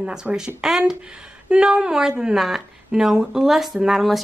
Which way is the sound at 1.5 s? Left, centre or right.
Centre.